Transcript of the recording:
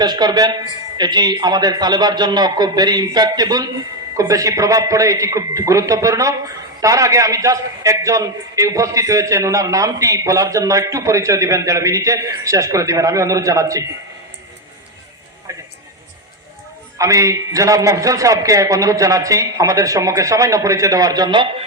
পেশ করবেন। এটি আমাদের তালেবার জন্য খুব ভেরি ইম্প্যাক্টেবল, খুব বেশি প্রভাব পড়ে, এটি খুব গুরুত্বপূর্ণ। তার আগে আমি জাস্ট একজন উপস্থিত হয়েছেন, ওনার নামটি বলার জন্য একটু পরিচয় দিবেন, 1.5 মিনিটে শেষ করে দিবেন, আমি অনুরোধ জানাচ্ছি। আমি জনাব মফজল সাহেবকে অনুরোধ জানাচ্ছি আমাদের সম্মুখে সামান্য পরিচয় দেওয়ার জন্য।